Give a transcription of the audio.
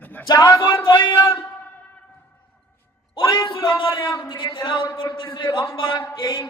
জাফর তৈয়ার ওই সূরা মারইয়াম থেকে তেলাওয়াত করতেছে লম্বা এই।